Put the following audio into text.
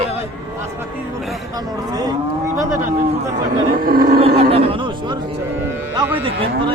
ভাই 5 লাখ 30 বছর আছে তা নড়ছে। এইভাবে টানবেন, সুগার পাট টানে, সুগার পাট টানে মানুষ। তাও করে দেখবেন।